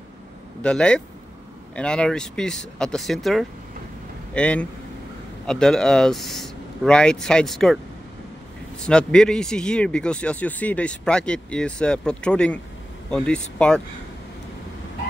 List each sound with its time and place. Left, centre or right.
0.6 s a man's voice: centre